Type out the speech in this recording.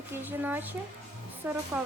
Такі жіночі, 40.